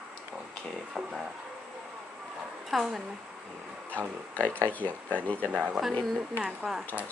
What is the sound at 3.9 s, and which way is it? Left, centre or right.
Speech, left.